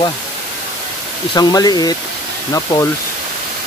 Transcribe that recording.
Isang maliit na falls.